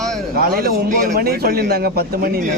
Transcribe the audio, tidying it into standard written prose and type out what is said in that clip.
காலையில 9 மணி சொல்லியிருந்தாங்க, 10 மணி.